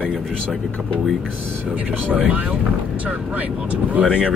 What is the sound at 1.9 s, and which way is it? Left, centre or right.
Speech, right.